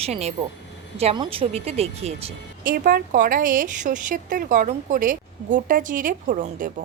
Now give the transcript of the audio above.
নেব, যেমন ছবিতে দেখিয়েছি। এবার কড়াইয়ে সর্ষের তেল গরম করে গোটা জিরে ফোড়ন দেব।